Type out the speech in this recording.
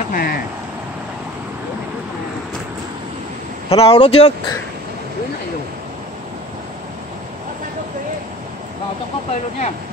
Thằng nào đốt trước? Vào trong gốc cây luôn nha.